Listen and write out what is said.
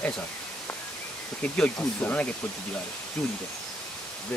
Esatto. Perché Dio giudica, non è che può giudicare, giudica.